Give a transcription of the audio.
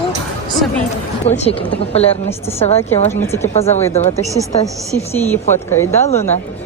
Собі. Хлопчики до популярності собаки можна тільки позавидувати. Всі її фоткають, да, Луна?